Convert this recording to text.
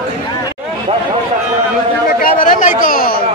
में का बारे माइकल?